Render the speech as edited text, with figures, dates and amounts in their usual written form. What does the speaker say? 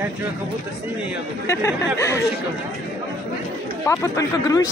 Я что, как будто с ними еду. Ты бери меня грузчиком. Папа только грузчик.